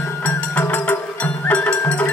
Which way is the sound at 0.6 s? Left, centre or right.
Centre.